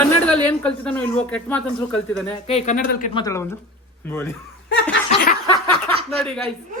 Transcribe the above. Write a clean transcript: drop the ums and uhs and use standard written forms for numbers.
ಕನ್ನಡದಲ್ಲಿ ಏನ್ ಕಲ್ತಿದ್ದಾನೋ ಇಲ್ವೋ, ಕೆಟ್ಟ ಮಾತಂದ್ರೂ ಕಲ್ತಿದ್ದಾನೆ. ಕೈ ಕನ್ನಡದಲ್ಲಿ ಕೆಟ್ಟ ಮಾತಾಡ ಒಂದು. ಬೋಲಿ. ನೋಡಿ ಗೈಸ್.